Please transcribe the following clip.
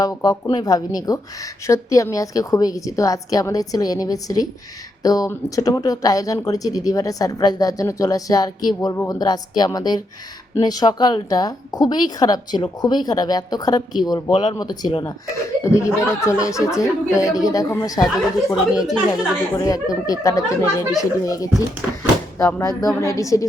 কখনোই ভাবিনি গো, সত্যি আমি আজকে খুবই গেছি। তো আজকে আমাদের ছিল অ্যানিভার্সারি, তো ছোটো মোটো একটা আয়োজন করেছি, দিদিভাইটা সারপ্রাইজ দেওয়ার জন্য চলে আসে। আর কি বলবো বন্ধুরা, আজকে আমাদের মানে সকালটা খুবই খারাপ ছিল, খুবই খারাপ, এত খারাপ কি বলবো, বলার মতো ছিল না। তো দিদিভাইরা চলে এসেছে। তো এদিকে দেখো আমরা সাজুগুজু করে নিয়েছি, সাজুগুজু করে একদম কেক কাটার জন্য রেডি সেডি হয়ে গেছি। তো আমরা একদম রেডি সেডি।